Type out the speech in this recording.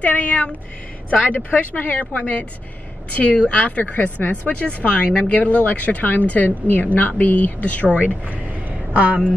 10 a.m. So I had to push my hair appointment to after Christmas, which is fine. I'm giving a little extra time to, you know, not be destroyed.